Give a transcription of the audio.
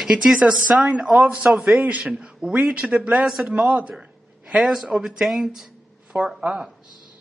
It is a sign of salvation which the Blessed Mother has obtained for us.